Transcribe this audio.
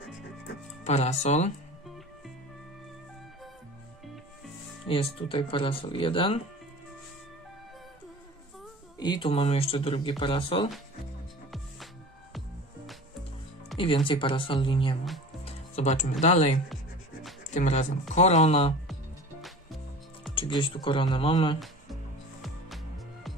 Parasol. Jest tutaj parasol 1. I tu mamy jeszcze drugi parasol. I więcej parasoli nie ma. Zobaczmy dalej. Tym razem korona. Czy gdzieś tu koronę mamy?